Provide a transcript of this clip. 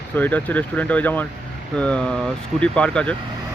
তো এটা হচ্ছে রেস্টুরেন্টে, ওই যে আমার স্কুটি পার্ক আছে।